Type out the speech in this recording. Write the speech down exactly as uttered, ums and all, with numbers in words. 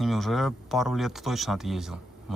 Ними уже пару лет точно отъездил.